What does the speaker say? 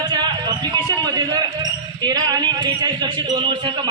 ॲप्लिकेशनमध्ये जर 13 आणि 43 लक्ष 2 वर्षाचा.